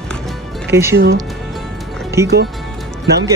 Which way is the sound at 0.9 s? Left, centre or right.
Right.